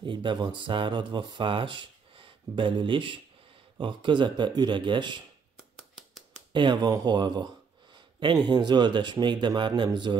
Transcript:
Így be van száradva, fás, belül is. A közepe üreges, el van halva. Enyhén zöldes még, de már nem zöld.